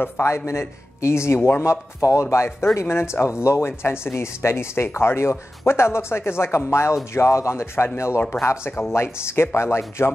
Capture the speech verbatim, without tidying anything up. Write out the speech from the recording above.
A five minute easy warm-up followed by thirty minutes of low intensity steady state cardio. What that looks like is like a mild jog on the treadmill or perhaps like a light skip. I like jump.